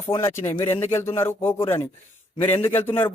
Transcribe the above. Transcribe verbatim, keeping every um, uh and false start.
ఫోన్లు వచ్చినాయి, మీరు ఎందుకు వెళ్తున్నారు పోకుర్రని, మీరు ఎందుకు వెళ్తున్నారు.